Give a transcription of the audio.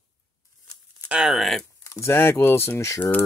All right. Zach Wilson, sure.